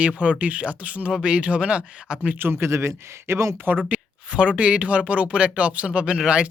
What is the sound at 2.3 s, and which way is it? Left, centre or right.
Speech, right.